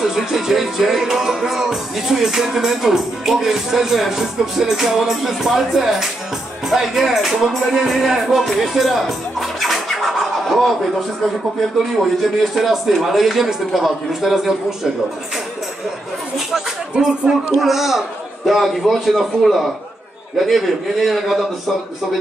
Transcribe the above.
Życie dzień w dzień. Nie czuję sentymentów, powiem szczerze, wszystko przeleciało nam przez palce. Ej, nie, to w ogóle nie, nie, nie, chłopie, jeszcze raz. Chłopie, to wszystko się popierdoliło, jedziemy jeszcze raz z tym, ale jedziemy z tym kawałkiem, już teraz nie odpuszczę go. Full, full, full up! Tak, i włączę na fulla. Ja nie wiem, jak Adam sobie.